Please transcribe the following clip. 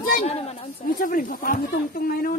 Unsa pre bata mo tungtong na.